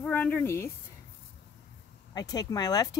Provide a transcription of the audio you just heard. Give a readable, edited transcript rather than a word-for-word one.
Over underneath, I take my left